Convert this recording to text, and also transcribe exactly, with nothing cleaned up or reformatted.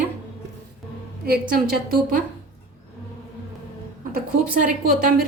एक चमचा तूप. आता खूप सारे कोथिंबीर.